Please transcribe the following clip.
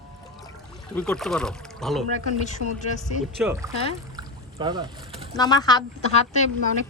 তুমি করতে পারো ভালো। আমরা এখন মিড সমুদ্রে আছি। বুঝছো? হ্যাঁ। পারবা? না, আমার হাতে অনেক।